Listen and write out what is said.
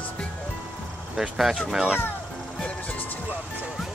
There's Patrick Miller.